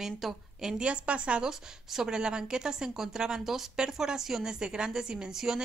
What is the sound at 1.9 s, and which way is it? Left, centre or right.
Speech, centre.